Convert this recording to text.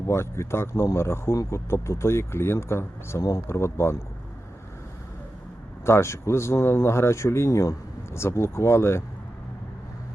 Батькові, так, номер рахунку, тобто то є клієнтка самого Приватбанку. Далі, коли дзвонили на гарячу лінію, заблокували.